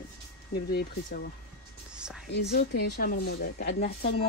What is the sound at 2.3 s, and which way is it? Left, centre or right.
Speech, left.